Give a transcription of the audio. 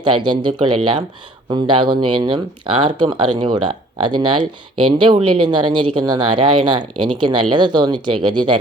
ജന്തുക്കളെല്ലാം ഉണ്ടാകുന്നു എന്നും ആർക്കും അറിഞ്ഞുകൂടാ. അതിനാൽ എന്റെ ഉള്ളിൽ നിറഞ്ഞിരിക്കുന്ന നാരായണ, എനിക്ക് നല്ലത് തോന്നിച്ച് ഗതി.